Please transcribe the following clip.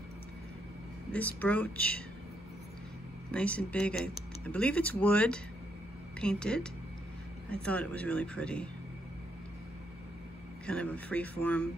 This brooch, nice and big. I believe it's wood, painted. I thought it was really pretty. Kind of a free-form.